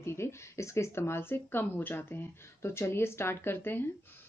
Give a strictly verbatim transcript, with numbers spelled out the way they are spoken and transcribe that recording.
धीरे इसके इस्तेमाल से कम हो जाते हैं। तो चलिए स्टार्ट करते हैं।